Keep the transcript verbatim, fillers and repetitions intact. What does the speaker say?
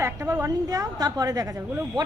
একটাবার ওয়ার্নিং দেওয়া হোক, তারপরে দেখা যাবে। বলে।